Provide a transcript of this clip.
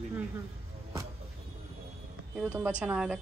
ಇದು ತುಂಬ ಚೆನ್ನಾಗಿದೆ.